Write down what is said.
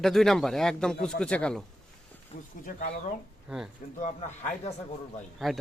এটা 2 নাম্বার, একদম কুচকুচে কালো। কুচকুচে কালো রং। হ্যাঁ, কিন্তু আপনার হাইট আছে গরুর ভাই। হাইট।